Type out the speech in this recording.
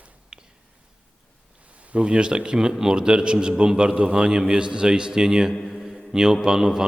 Również takim morderczym zbombardowaniem jest zaistnienie nieopanowanego.